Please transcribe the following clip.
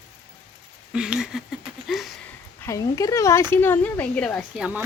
ഭയങ്കര വാശി എന്ന് പറഞ്ഞാൽ ഭയങ്കര വാശി. അമ്മ.